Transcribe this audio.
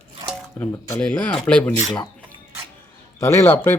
நம்ம தலையில் அப்ளை பண்ணிக்கலாம். தலையில் அப்ளை.